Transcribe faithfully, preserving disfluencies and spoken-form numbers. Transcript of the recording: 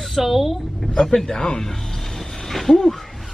So up and down. Whew.